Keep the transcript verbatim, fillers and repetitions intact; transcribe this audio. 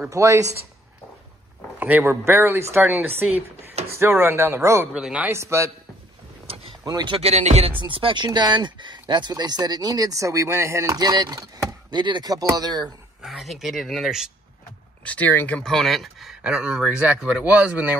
Replaced. They were barely starting to seep. Still run down the road really nice, but when we took it in to get its inspection done, that's what they said it needed, so we went ahead and did it. They did a couple other, I think they did another steering component. I don't remember exactly what it was when they